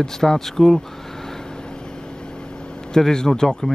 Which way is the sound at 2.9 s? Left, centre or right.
Left.